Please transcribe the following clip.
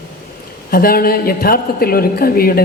അതാണ് യഥാർത്ഥത്തിൽ ഒരു കവിയുടെ.